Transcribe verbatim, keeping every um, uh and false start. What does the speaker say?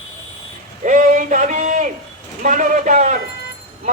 এই দাবি মানবতার।